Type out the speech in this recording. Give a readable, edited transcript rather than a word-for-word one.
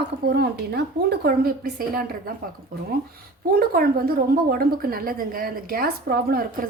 பார்க்க போகிறோம் அப்படின்னா பூண்டு குழம்பு எப்படி செய்யலான்றது தான் பார்க்க போகிறோம். பூண்டு குழம்பு வந்து ரொம்ப உடம்புக்கு நல்லதுங்க. அந்த கேஸ் ப்ராப்ளம் இருக்கிறது.